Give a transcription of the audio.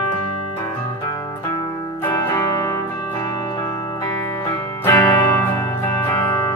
(no speech)